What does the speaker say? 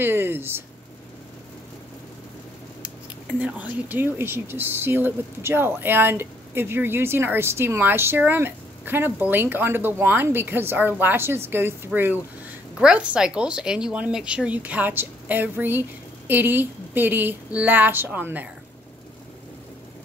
And then all you do is you just seal it with the gel. And if you're using our Steam Lash Serum, kind of blink onto the wand because our lashes go through growth cycles and you want to make sure you catch every itty bitty lash on there.